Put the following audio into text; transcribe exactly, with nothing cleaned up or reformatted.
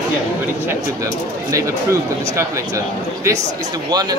Yeah, we've already checked with them and they've approved of this calculator. This is the one and